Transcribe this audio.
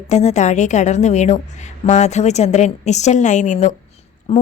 പെട്ടെന്ന് താഴേക്ക് അടർന്നു വീണു. മാധവചന്ദ്രൻ നിശ്ചലനായി നിന്നു.